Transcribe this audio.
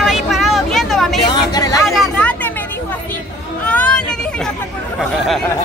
Ahí parado viendo, va, me dice, agarrate, me dijo así. Ah, le dije yo hasta con.